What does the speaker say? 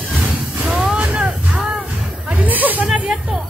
No, no. Ah, hay un furgón abierto.